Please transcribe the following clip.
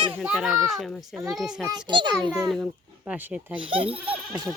তারা অবশ্যই আমার চ্যানেলটি সাবস্ক্রাইব করবেন এবং পাশে থাকবেন। পাশে।